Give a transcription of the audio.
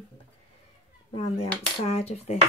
Around the outside of this.